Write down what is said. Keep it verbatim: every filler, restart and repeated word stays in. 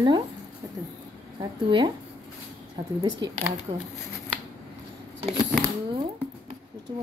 Satu. Satu ya. Satu lebih sikit dah. Susu. Susu.